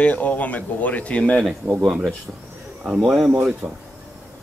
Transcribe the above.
O ovome govoriti i mene, mogu vam reći to. Ali moja je molitva.